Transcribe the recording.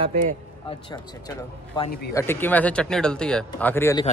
पे। अच्छा अच्छा चलो पानी पियो। टिक्की में ऐसे चटनी डलती है, आखिरी वाली।